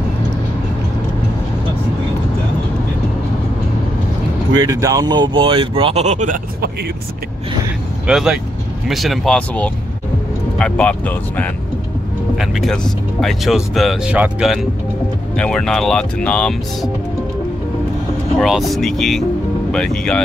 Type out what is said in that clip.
We are the down low boys, bro. That's fucking insane. That was like Mission Impossible. I bought those, man. And because I chose the shotgun and we're not allowed to noms, we're all sneaky, but he got